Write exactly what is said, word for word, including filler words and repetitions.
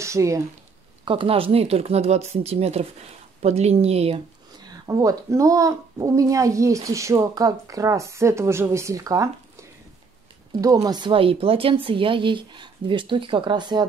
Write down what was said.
Большие, как ножные, только на двадцать сантиметров подлиннее. Вот. Но у меня есть еще как раз с этого же василька дома свои полотенца. Я ей две штуки как раз и отдам.